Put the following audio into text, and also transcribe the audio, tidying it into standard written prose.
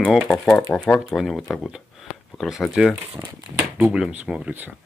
Но по факту они вот так вот по красоте дублем смотрятся.